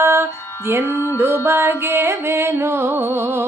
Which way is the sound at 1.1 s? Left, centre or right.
Right.